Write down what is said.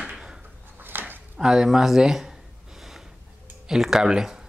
Además de el cable.